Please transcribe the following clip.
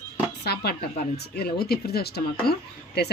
சாப்பாடு டப்பா இருந்துச்சு. இதில் ஊற்றி ஃப்ரிட்ஜ் வச்சிட்டோமாக்கும்.